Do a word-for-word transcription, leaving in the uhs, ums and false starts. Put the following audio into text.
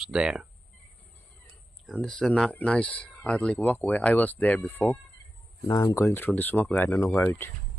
There. And this is a ni- nice idyllic walkway. I was there before. Now I'm going through this walkway. I don't know where it.